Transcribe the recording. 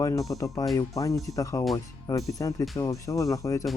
Потопає в паніці та хаосі, а в епіцентрі цього всього знаходиться.